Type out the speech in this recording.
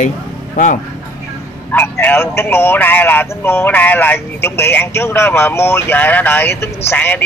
Phải không? Tính mua bữa nay là chuẩn bị ăn trước đó, mà mua về ra đời tính sạn đi.